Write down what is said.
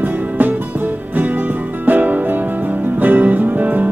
(no speech)